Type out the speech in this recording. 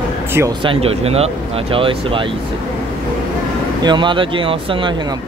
939全的啊，交会4814。有妈的金融深爱香港。